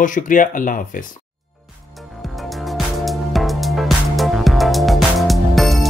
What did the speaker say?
बहुत शुक्रिया, अल्लाह हाफिज़।